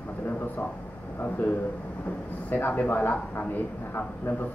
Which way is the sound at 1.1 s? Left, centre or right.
Left.